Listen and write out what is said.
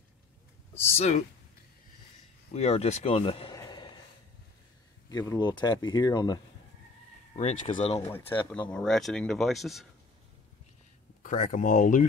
So we are just going to give it a little tappy here on the wrench because I don't like tapping on my ratcheting devices. Crack them all loose.